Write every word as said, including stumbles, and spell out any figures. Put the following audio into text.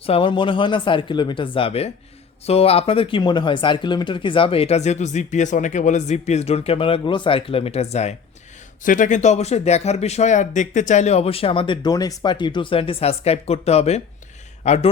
So আমার মনে হয় না চার কিলোমিটার যাবে। সো আপনাদের কি মনে হয়, চার কিলোমিটার কি যাবে? এটা যেহেতু জিপিএস, অনেকে বলে জিপিএস ড্রোন ক্যামেরাগুলো চার কিলোমিটার যায়। সো এটা কিন্তু অবশ্যই দেখার বিষয়। আর দেখতে চাইলে অবশ্যই আমাদের ড্রোন এক্সপার্ট ইউটিউব চ্যানেলটি সাবস্ক্রাইব করতে হবে। আর ড্রোন।